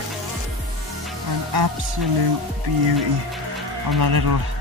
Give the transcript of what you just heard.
An absolute beauty on that little